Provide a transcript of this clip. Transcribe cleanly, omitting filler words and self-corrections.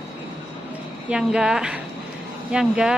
Yang enggak.